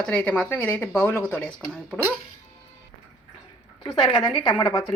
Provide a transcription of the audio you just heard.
పచ్చడి అయితే మాత్రం ఇదైతే బౌల్లోకి తోడేసుకున్నాం. ఇప్పుడు చూసారు కదండి టమాటా పచ్చడి.